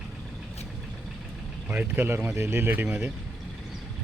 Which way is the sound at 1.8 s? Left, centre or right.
Right.